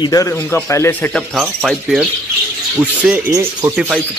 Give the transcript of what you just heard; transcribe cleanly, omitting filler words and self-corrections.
इधर उनका पहले सेटअप था 5 पेयर, उससे ये 45।